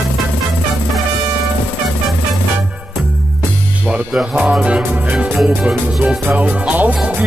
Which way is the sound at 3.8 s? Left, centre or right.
Centre.